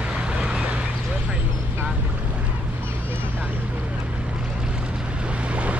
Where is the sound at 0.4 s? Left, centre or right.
Right.